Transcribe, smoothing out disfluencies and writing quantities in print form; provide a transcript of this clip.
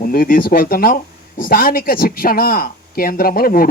ముందుకు తీసుకెళ్తున్నాం. స్థానిక శిక్షణ కేంద్రములు 3.